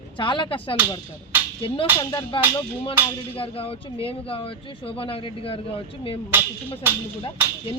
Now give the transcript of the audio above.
చాలా కష్టాలు పడతారు. ఎన్నో సందర్భాల్లో భూమా నాగిరెడ్డి గారు కావచ్చు, మేము కావచ్చు, శోభా నాగిరెడ్డి గారు కావచ్చు, మేము మా కుటుంబ సభ్యులు కూడా ఎన్నో.